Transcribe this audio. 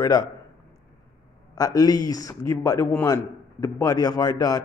Bredda, at least give back the woman the body of her daughter.